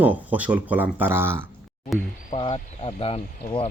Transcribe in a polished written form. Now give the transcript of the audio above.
ফসল ফলান তারা। পাট আর ধান রোয়া।